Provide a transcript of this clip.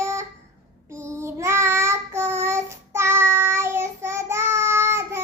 पिनाकहस्ताय सदा.